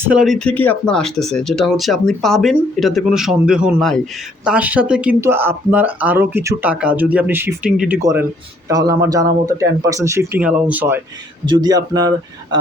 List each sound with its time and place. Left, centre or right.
0.1 s speech: centre
11.4 s speech: centre